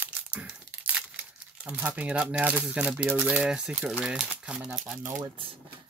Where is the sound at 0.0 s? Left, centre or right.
Centre.